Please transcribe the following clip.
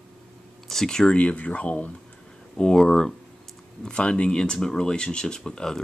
Security of your home, or finding intimate relationships with others.